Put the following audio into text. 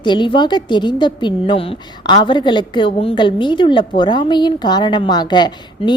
தெளிவாக தெரிந்த பின்னும் அவர்களுக்கு உங்கள் மீதுள்ள பொறாமையின் காரணமாக.